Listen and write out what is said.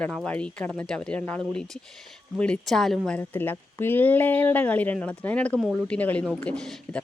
ആ വഴി കിടന്നിട്ട് അവർ രണ്ടാളും കൂടിയിട്ട് വിളിച്ചാലും വരത്തില്ല. പിള്ളേരുടെ കളി രണ്ടെണ്ണത്തിന്. അതിനിടയ്ക്ക് മോളൂട്ടീന്റെ കളി നോക്ക്. ഇതൊക്കെ.